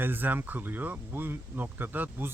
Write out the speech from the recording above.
Elzem kılıyor. Bu noktada bu